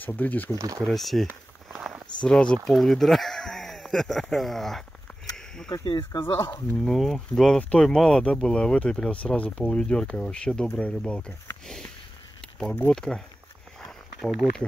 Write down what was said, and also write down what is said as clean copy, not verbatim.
Смотрите, сколько карасей. Сразу пол ведра. Ну, как я и сказал. Ну, главное, в той мало, да, было, а в этой прям сразу пол ведерка. Вообще добрая рыбалка. Погодка. Погодка.